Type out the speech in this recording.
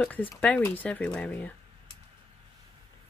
Look, there's berries everywhere here.